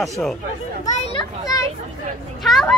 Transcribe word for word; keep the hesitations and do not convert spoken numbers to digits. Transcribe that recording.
Castle. But it looks like tower.